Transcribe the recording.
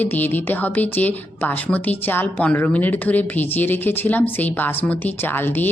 দিয়ে দিতে হবে যে বাসমতি চাল 15 মিনিট ধরে ভিজিয়ে রেখেছিলাম, সেই বাসমতি চাল দিয়ে।